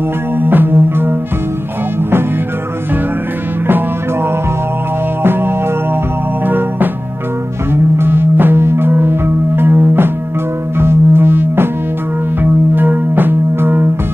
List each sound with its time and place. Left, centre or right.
0.4 s music: right
3.6 s music: right